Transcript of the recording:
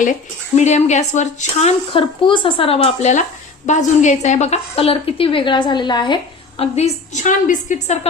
Medium गॅसवर छान खरपूस असा रवा आपल्याला भाजून घ्यायचा आहे. बघा, कलर किती वेगळा झालेला आहे, अगदी छान बिस्किट सारखा.